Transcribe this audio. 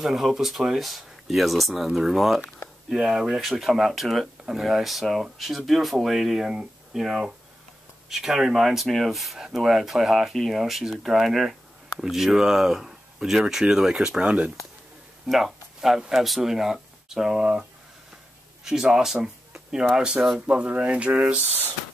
In a Hopeless Place. You guys listen to that in the room a lot? Yeah, we actually come out to it on the ice. So she's a beautiful lady, and, you know, she kind of reminds me of the way I play hockey. You know, she's a grinder. Would you ever treat her the way Chris Brown did? No, absolutely not. So she's awesome. You know, obviously I love the Rangers.